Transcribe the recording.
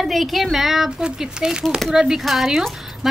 देखिए मैं आपको कितने खूबसूरत दिखा रही हूँ।